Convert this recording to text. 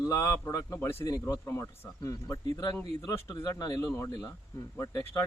ಎಲ್ಲ ಪ್ರಾಡಕ್ಟ್ನು ಬಳಸಿದ್ದೀನಿ growth promoters. But ಇದ್ರಷ್ಟು result ನಾನು ಎಲ್ಲೂ ನೋಡಲಿಲ್ಲ. But extra.